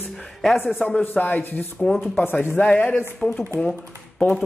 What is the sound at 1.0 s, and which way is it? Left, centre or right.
Speech, left.